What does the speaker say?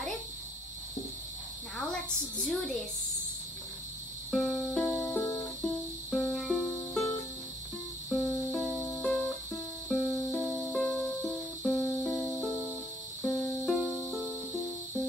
It? Now let's do this.